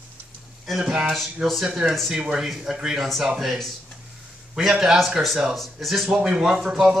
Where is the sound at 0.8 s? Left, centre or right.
Centre.